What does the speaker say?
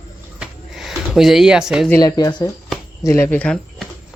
ওই যে ই আছে, জিলাপি আছে, জিলাপি খান।